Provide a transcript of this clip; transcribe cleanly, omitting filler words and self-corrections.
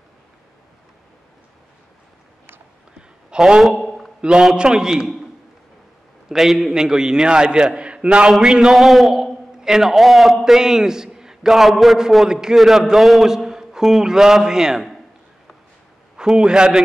Hauv Loos tshooj 8 nqe 22 nws hais tias, Now we know in all things God work for the good of those who love him, who have been